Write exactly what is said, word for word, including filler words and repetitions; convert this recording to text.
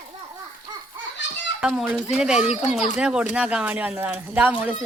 ആ മോളൂസിന്റെ പെരീക്ക് മോളൂസിനെ കൊടുന്നാക്കാൻ വേണ്ടി വന്നതാണ്. ഇതാ മോളൂസ്.